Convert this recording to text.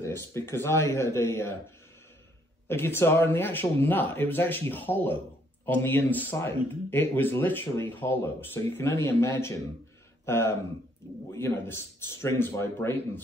This because I had a guitar and the actual nut, it was actually hollow on the inside. It was literally hollow. So you can only imagine, you know, the strings vibrating.